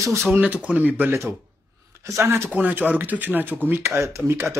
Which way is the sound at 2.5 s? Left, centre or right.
Right.